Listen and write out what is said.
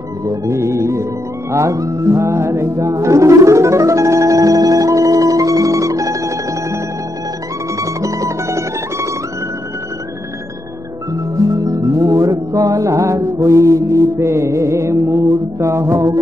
গভীর আস্থার গান। মোর কলা শৈলীতে মূর্ত হওক।